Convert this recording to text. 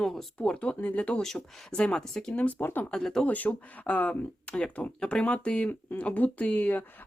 Спорту, не для того, щоб займатися кінним спортом, а для того, щоб як то, приймати, бути.